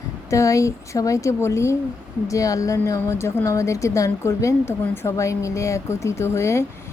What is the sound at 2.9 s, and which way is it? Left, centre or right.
A woman's voice, left.